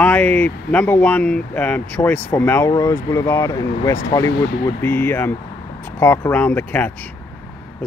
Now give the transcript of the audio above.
My number one choice for Melrose Boulevard in West Hollywood would be to park around the Catch.